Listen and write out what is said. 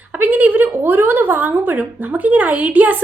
അപ്പം ഇങ്ങനെ ഇവർ ഓരോന്ന് വാങ്ങുമ്പോഴും നമുക്കിങ്ങനെ ഐഡിയാസ്.